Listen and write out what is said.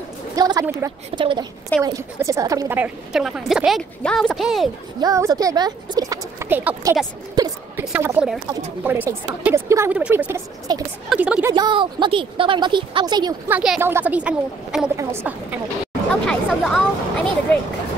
You know what? Let's hide you in here, bro. Put turtle in there. Stay away. Let's just cover you with that bear. Turtle not fine. Is this a pig? Yo, it's a pig. Yo, it's a pig, bro. This pig is fat. Fat pig. Oh, pigus. Pigus. Pigus. Now we have a polar bear. Oh, cute. Polar bear stays. Oh, pigus. You got it with the retrievers, pigus. Stay, pigus. Monkey's the monkey dead. Yo, monkey. Don't worry, monkey. I will save you. Monkey. Yo, we got some of these animals. Okay, so y'all, I made a drink.